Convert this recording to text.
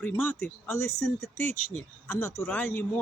Приймати, але синтетичні, а натуральні.